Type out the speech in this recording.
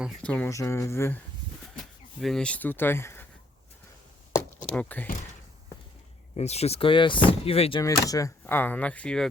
To możemy wynieść tutaj. Ok. Więc wszystko jest i wejdziemy jeszcze na chwilę.